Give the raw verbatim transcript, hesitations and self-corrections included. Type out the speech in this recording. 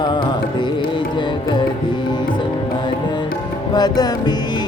ஜெகதீசன் மலர் பதமே.